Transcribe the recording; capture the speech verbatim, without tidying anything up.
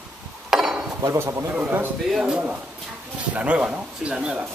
¿Cuál vas a poner, Lucas? La nueva. La nueva, ¿no? Sí, la nueva.